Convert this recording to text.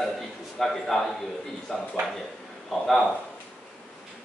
的地图，那给大家一个地理上的观念。好，那。